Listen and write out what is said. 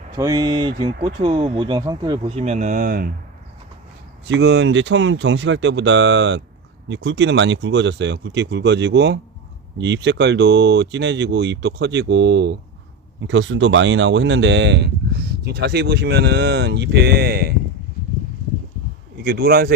저희 지금 고추 모종 상태를 보시면은 지금 이제 처음 정식할 때보다 굵기는 많이 굵어졌어요. 굵게 굵어지고 잎 색깔도 진해지고 잎도 커지고 겨순도 많이 나오고 했는데, 지금 자세히 보시면은 잎에 이게 노란색.